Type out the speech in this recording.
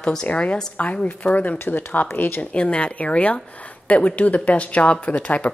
Those areas, I refer them to the top agent in that area that would do the best job for the type of